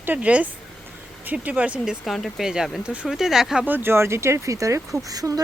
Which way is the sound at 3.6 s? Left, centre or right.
Right.